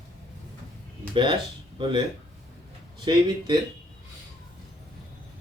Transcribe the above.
ব্যাস হলে সেই বৃত্তের।